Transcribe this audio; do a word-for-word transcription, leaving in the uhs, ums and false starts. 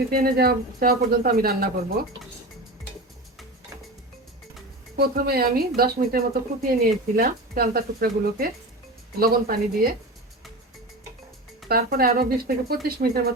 টেনে যাওয়া যাওয়া পর্যন্ত আমি রান্না করব। প্রথমে আমি দশ মিনিটের মতো ফুটিয়ে নিয়েছিলাম চালতা টুকরাগুলোকে লবণ পানি দিয়ে। তারপরে আরো বিশ থেকে পঁচিশ মিনিটের মতো।